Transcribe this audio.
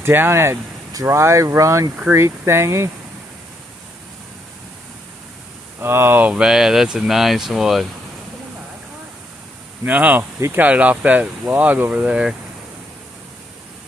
Down at Dry Run Creek thingy. Oh man, that's a nice one. No, he caught it off that log over there.